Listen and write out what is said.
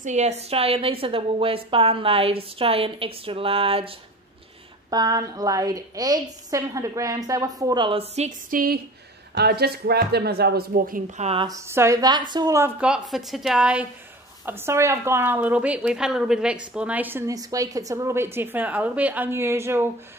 The Australian, these are the Woolworths barn laid Australian extra large barn laid eggs, 700 grams. They were $4.60. I just grabbed them as I was walking past. So that's all I've got for today. I'm sorry I've gone on a little bit. We've had a little bit of explanation this week. It's a little bit different, a little bit unusual.